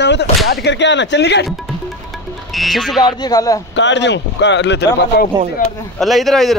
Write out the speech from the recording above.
हो तो याद करके आना, चल निकल। शीशी काट दिए, खा ले। काट दूं, ले तेरे पापा को फोन। अल्लाह इधर आ, इधर।